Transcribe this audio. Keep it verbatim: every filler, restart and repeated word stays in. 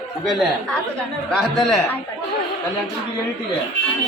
സുഖല്ലേ? റാഹത്തല്ലേ? കല്യാണത്തിന് ബിരിയാണി കിട്ടിയില്ലേ?